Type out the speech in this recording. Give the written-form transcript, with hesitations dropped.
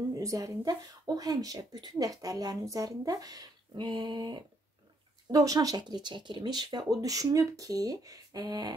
Üzərində o həmişə bütün dəftərlərin üzərində dovşan şəkli çəkirmiş və o düşünüb ki,